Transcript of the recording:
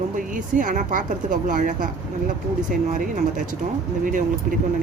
ரொம்ப ஈஸி, ஆனால் பார்க்குறதுக்கு அவ்வளோ அழகாக நல்லா பூ டிசைன் மாதிரி நம்ம தைச்சிட்டோம். இந்த வீடியோ உங்களுக்கு பிடிக்கும்னு.